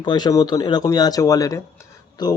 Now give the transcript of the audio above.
পয়সা মতন এরকমই আছে ওয়ালেটে। তো।